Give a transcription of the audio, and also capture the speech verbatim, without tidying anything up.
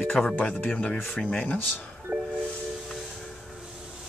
Covered by the B M W free maintenance.